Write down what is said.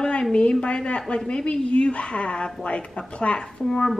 What I mean by that, like maybe you have like a platform.